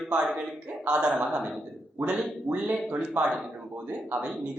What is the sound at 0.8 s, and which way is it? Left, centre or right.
A man's voice, centre.